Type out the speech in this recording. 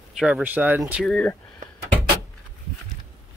Driver's side interior.